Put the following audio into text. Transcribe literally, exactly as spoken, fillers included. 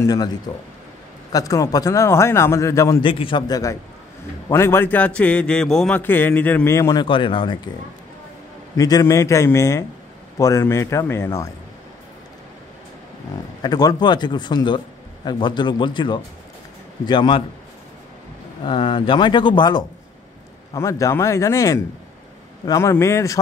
গঞ্জনা দিত, কাজকর্ম পছন্দ হয় না। আমাদের যেমন দেখি সব জায়গায় অনেক বাড়িতে আছে যে বৌমাকে নিজের মেয়ে মনে করে না, অনেকে নিজের মেয়েটাই মেয়ে, পরের মেয়েটা মেয়ে নয়। একটা গল্প আছে খুব সুন্দর, এক ভদ্রলোক বলছিল যে আমার জামাইটা খুব ভালো, আমার জামাই জানেন আমার মেয়ের।